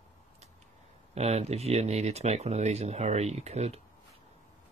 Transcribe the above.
And if you needed to make one of these in a hurry, you could.